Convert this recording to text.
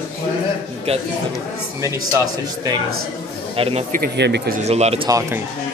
We've got these little mini sausage things. I don't know if you can hear because there's a lot of talking.